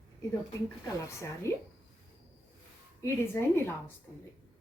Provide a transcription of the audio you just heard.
ఇదో pink colour sari. ఈ design ఇలా వస్తుంది.